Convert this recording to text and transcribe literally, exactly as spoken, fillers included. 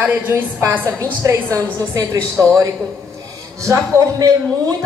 De um espaço há vinte e três anos no Centro Histórico. Já formei muita